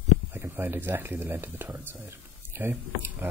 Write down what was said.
I can find exactly the length of the third side. Okay.